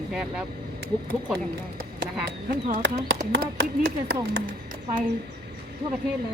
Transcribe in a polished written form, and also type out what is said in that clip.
แพทย์และทุกคนนะคะ ท่านผอคะเห็นว่าคลิปนี้จะส่งไป ทั่วประเทศเลย